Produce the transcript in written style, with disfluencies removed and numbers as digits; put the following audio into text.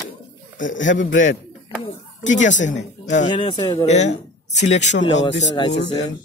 Have a bread. কি কি আছে এখানে? এখানে আছে ধরেন selection of this rice আছে।